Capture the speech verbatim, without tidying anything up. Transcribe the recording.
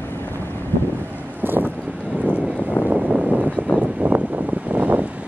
(no speech)